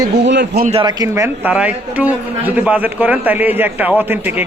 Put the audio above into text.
গুগলের ফোন যারা কিনবেন তারা একটু যদি বাজেট করেন তাহলে এই যে একটা অথেন্টিক।